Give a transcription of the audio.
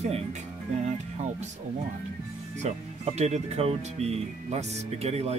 Think that helps a lot. So, updated the code to be less spaghetti-like.